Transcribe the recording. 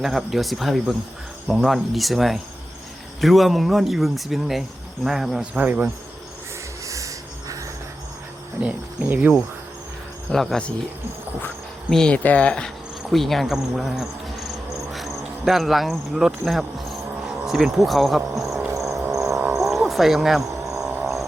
นะครับ เดี๋ยวสิพาไปเบิงหมองนอนอีดีสมัย หรือว่าหมองนอนอีเบิงสิเป็นจั่งใดมาครับพี่น้องสิพาไปเบิง อันนี้มีวิว เราก็สิ มีแต่คุยงานกับหมูแล้วนะครับ ด้านหลังรถนะครับ สิเป็นภูเขาครับ โอ้ไฟงามๆ